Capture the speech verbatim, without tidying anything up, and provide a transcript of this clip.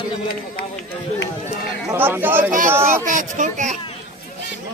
छोका छोका।